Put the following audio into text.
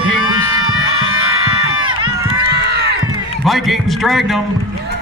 Vikings dragged them.